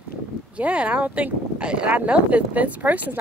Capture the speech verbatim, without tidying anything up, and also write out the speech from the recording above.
Yeah, and I don't think, I, I know that this person's